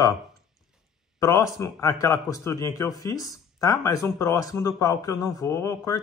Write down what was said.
Ó, próximo àquela costurinha que eu fiz, tá? Mais um próximo do qual que eu não vou cortar.